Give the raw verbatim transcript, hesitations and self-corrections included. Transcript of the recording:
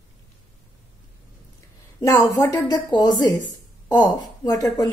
Now, what are the causes of water pollution?